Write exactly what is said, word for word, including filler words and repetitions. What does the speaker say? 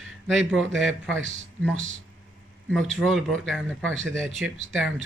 They brought their price, Moss, Motorola brought down the price of their chips down to